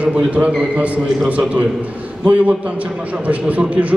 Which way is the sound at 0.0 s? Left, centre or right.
Right.